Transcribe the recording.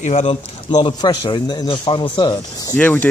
You had a lot of pressure in the final third. Yeah, we did.